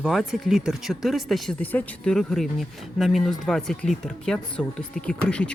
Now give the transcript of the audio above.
20 літр 464 гривні, на мінус 20 літр 500. Ось такі кришечки.